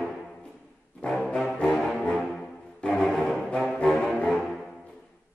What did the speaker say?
(no speech)